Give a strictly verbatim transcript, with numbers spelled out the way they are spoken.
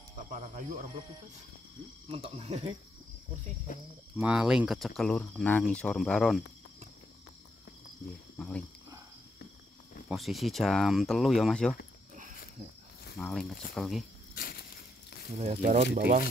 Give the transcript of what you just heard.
Tak parang kayu orang mlebu, Mas. Mentok nang kursi. Maling kecekel, Lur, nang ngisor baron. Nggih, maling. Posisi jam telu ya, Mas, yo. Maling kecekel nggih. Wilayah Baron Bawang.